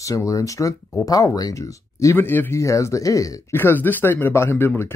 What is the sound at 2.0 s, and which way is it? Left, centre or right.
Speech, left.